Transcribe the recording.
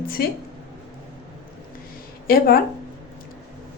এবার।